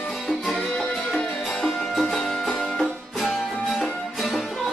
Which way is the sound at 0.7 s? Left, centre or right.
Centre.